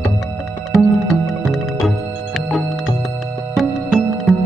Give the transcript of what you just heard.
(no speech)